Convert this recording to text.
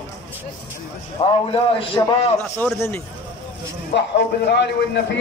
هؤلاء الشباب ضحوا بالغالي والنفيس.